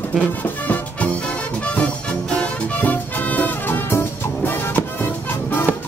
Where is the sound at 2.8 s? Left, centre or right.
Left.